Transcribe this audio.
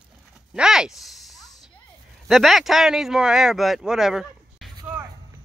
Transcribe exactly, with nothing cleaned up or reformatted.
Nice. The back tire needs more air, but whatever.